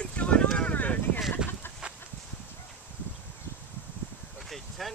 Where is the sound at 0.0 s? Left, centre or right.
Left.